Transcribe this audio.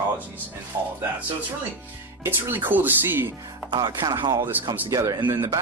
And all of that. So it's really cool to see kind of how all this comes together. And then the back.